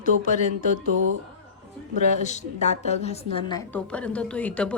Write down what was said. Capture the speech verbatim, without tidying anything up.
तोपर्यंत तो ब्रश दात घासणार नाही तोपर्यंत तो इथं.